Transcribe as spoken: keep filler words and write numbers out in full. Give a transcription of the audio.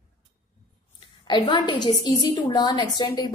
Advantages: easy to learn, extendable.